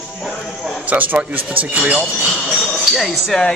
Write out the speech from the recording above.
Does that strike you as particularly odd? Yeah, he's